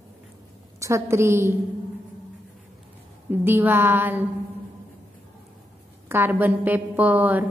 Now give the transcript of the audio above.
છત્રી, દિવાલ, carbon paper.